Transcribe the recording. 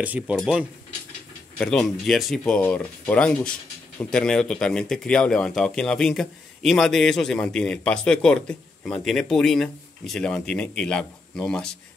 Jersey por Bon, perdón, Jersey por Angus. Un ternero totalmente criado, levantado aquí en la finca. Y más de eso se mantiene el pasto de corte, se mantiene purina y se le mantiene el agua, no más.